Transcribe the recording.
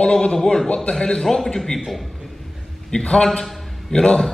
All over the world. What the hell is wrong with you people? You can't, you know.